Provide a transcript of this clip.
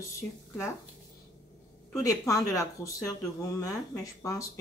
Sucre là. Tout dépend de la grosseur de vos mains, mais je pense